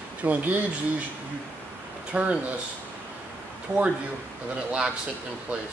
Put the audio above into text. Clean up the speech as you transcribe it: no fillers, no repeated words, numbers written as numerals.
To engage these, you turn this toward you and then it locks it in place.